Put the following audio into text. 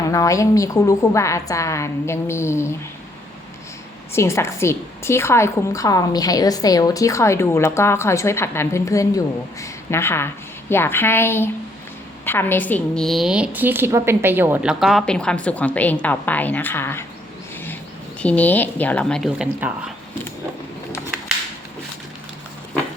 น้อยยังมีครูรู้ครูบาอาจารย์ ยังมี สิ่งศักดิ์สิทธิ์ที่คอยคุ้มครองมี higher self ที่คอยดูแล้วก็คอยช่วยผลักดันเพื่อนๆอยู่นะคะอยากให้ ทำในสิ่งนี้ที่คิดว่าเป็นประโยชน์ แล้วก็เป็นความสุขของตัวเองต่อไปนะคะ ทีนี้เดี๋ยวเรามาดูกันต่อ